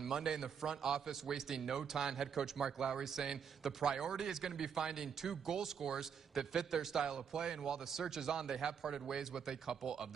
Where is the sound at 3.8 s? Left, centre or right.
Right.